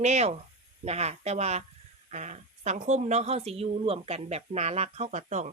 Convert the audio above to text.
แนวนะคะ แต่ว่า สังคมเนาะ เฮาสิอยู่ร่วมกันแบบน่ารัก เฮาก็ต้อง